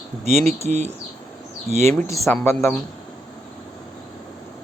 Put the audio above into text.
దీనికి ఏమిటి సంబంధం?